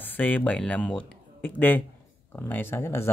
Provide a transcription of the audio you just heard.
C701XD. Con này size rất là rộng.